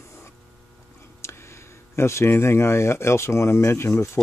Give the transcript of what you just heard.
That's the only thing I else I want to mention before.